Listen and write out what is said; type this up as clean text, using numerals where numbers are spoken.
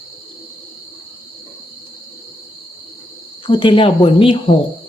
งวดที่แล้วบนมี 6